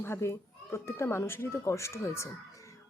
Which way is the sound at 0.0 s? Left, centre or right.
Left.